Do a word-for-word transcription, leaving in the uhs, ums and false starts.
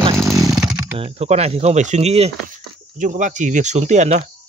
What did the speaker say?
Này. Đấy, thôi con này thì không phải suy nghĩ. Nói chung các bác chỉ việc xuống tiền thôi.